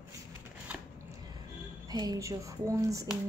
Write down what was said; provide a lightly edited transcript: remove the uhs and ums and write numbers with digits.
Page of Wands in.